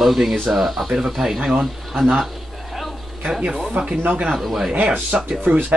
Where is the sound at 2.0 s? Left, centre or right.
Centre.